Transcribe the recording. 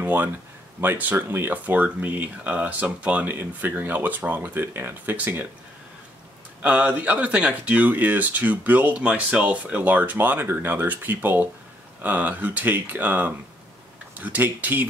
One might certainly afford me some fun in figuring out what's wrong with it and fixing it. The other thing I could do is to build myself a large monitor. Now there's people who take